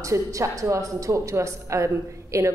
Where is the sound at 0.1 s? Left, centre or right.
Right.